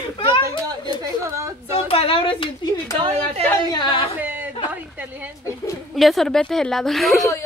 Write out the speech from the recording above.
Yo tengo dos. Son palabras científicas de la Tania. Dos inteligentes. Yo sorbete helado. No, yo